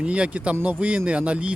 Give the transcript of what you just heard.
Ніякі там новини, аналітика.